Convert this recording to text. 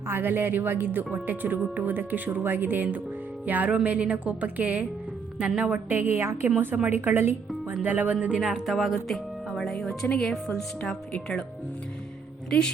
ಆಗಲೇ ಅರಿವಾಗಿದ್ದು ಹೊಟ್ಟೆ ಚುರುಗುಟ್ಟುವುದಕ್ಕೆ ಶುರುವಾಗಿದೆ ಎಂದು. ಯಾರೋ ಮೇಲಿನ ಕೋಪಕ್ಕೆ ನನ್ನ ಹೊಟ್ಟೆಗೆ ಯಾಕೆ ಮೋಸ ಮಾಡಿಕೊಳ್ಳಲಿ? ಒಂದಲ್ಲ ಒಂದು ದಿನ ಅರ್ಥವಾಗುತ್ತೆ. ಅವಳ ಯೋಚನೆಗೆ ಫುಲ್ ಸ್ಟಾಪ್ ಇಟ್ಟಳು. ರಿಷಿ.